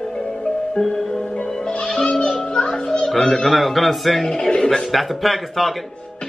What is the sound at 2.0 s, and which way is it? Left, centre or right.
Music, left.